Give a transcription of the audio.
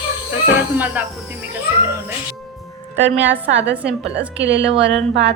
तर चला, तुम्हाला दाखवते मी कसं बनवलं आहे. तर मी आज साधं सिम्पलच केलेलं वरण भात.